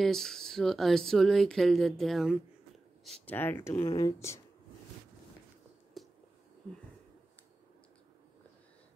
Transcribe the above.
Solo ही खेल देते हैं हम। Start match.